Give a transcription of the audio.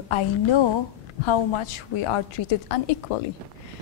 I know how much we are treated unequally.